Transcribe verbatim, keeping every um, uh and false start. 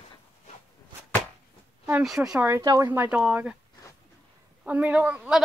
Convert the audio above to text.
I'm so sorry, that was my dog. I mean, my